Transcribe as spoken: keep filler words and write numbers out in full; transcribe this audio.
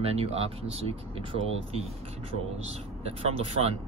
Menu options so you can control the controls from the front.